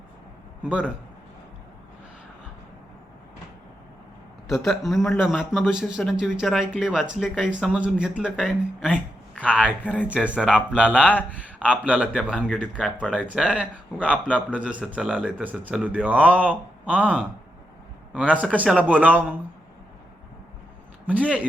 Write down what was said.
बरं, तर मी म्हणलं महात्मा बसवेश्वरांचे विचार ऐकले, वाचले, काही समजून घेतलं काही नाही? नाही, काय करायचं आहे सर आपल्याला, आपल्याला त्या भानगडीत काय पडायचं आहे, मग आपलं आपलं जसं चलालंय तसं चलू दे. हां, मग असं कशाला बोलावं मग? म्हणजे.